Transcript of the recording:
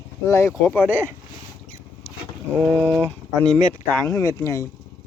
ไล่ขบเอาเด้ โอ้ อันนี้เม็ดกลางหรือเม็ดใหญ่